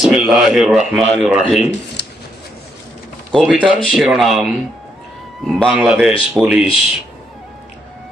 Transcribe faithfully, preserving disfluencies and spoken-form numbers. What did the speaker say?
বিসমিল্লাহির রহমানির রহিম। কবিতার শিরোনাম বাংলাদেশ পুলিশ।